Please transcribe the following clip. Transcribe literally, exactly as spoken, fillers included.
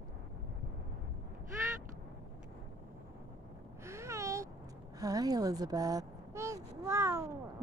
Hi. Hi. Hi, Elizabeth. Wow.